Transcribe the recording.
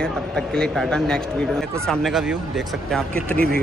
तब तक के लिए टाटा, नेक्स्ट वीडियो में। कुछ सामने का व्यू देख सकते हैं आप, कितनी भीड़।